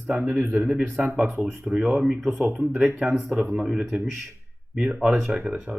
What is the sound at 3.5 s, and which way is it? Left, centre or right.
Speech, centre.